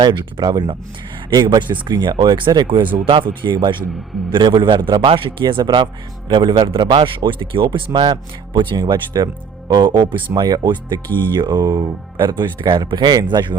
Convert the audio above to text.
Райджуки, правильно. Як бачите, скриня OXR, яку я залутав, тут є, як бачите, револьвер Драбаш, який я забрав. Револьвер Драбаш, ось такий опис має. Потім, як бачите, опис має ось такий, ось така РПГ, я не знаю, чи воно.